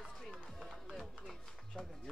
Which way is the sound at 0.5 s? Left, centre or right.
Centre.